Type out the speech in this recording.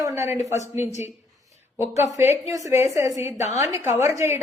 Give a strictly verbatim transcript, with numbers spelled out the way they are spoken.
ఉన్నానండి ఫస్ట్ నుంచి. ఒక్క ఫేక్ న్యూస్ వేసేసి దాన్ని కవర్ చేయడం.